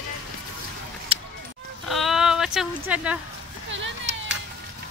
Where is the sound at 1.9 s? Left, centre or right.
Centre.